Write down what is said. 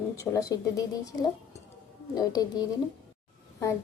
ছোলা সিদ্ধ দিয়ে দিয়েছিলাম, ওইটাই দিয়ে দিলাম। আর।